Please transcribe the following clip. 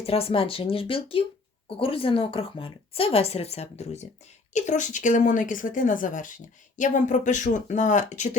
Раз менше, ніж білків, кукурудзяного крохмалю. Це весь рецепт, друзі. І трошечки лимонної кислоти на завершення. Я вам пропишу на 4.